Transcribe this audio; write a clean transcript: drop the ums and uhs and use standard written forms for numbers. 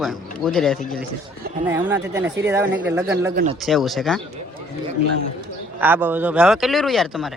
ઉધરે થઈ ગયેલી છે. અને હમણાંથી તેને સિરીઝ આવે ને એટલે લગન લગન જ છે એવું છે કા. આ બાબુ જો ભાઈ, હવે કેટલું રહ્યું યાર તમારે?